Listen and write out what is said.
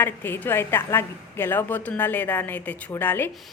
తేజు అయితే అలా గెలవబోతుందా లేదా అని అయితే చూడాలి.